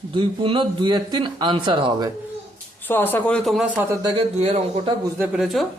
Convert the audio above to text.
2.23 answer হবে। So আশা করি তোমরা 7-এর দাগে 2-এর অঙ্কটা বুঝতে পেরেছো।